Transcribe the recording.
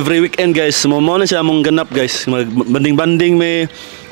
Every weekend, guys, mo na siya among ganap, guys. Magbanding-banding may.